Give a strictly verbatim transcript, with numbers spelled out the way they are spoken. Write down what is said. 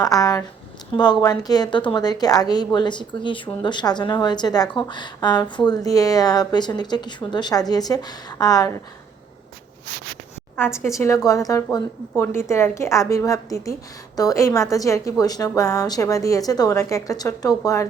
আর ভগবানকে তো তোমাদেরকে আগেই বলেছি কি সুন্দর সাজানো হয়েছে দেখো, আর ফুল দিয়ে পেছন দিকটা কি সুন্দর সাজিয়েছে। আর আজকে ছিল গদাধর পণ্ডিতের আর কি আবির্ভাব তিথি, তো এই মাতাজি আর কি বৈষ্ণব সেবা দিয়েছে, তো ওনাকে একটা ছোট্ট উপহার।